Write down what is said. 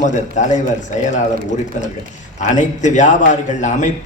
தலைவர், செயலாளர், உறுப்பினர்கள், அனைத்து வியாபாரிகள் அமைப்பு.